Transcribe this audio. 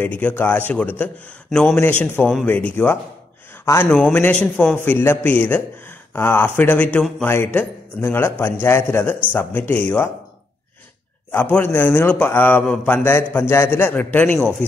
മേടിക്കുക, കാശ് കൊടുത്ത് നോമിനേഷൻ ഫോം മേടിക്കുക. ആ nomination form fill up ചെയ്ത് അഫിഡവിറ്റുമായിട്ട് നിങ്ങൾ പഞ്ചായത്തിലത് സബ്മിറ്റ് ചെയ്യുക. അപ്പോൾ നിങ്ങൾ പഞ്ചായത്തിലെ റിട്ടേണിംഗ് ഓഫീസർ.